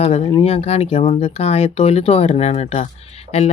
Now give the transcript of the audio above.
ഇന്ന് ഞാൻ കാണിക്കാൻ പോകുന്നത് കായത്തോല് തോരനാണ് കേട്ടോ.